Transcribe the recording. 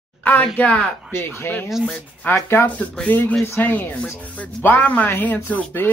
I got big hands. I got the biggest hands. Why my hands so big?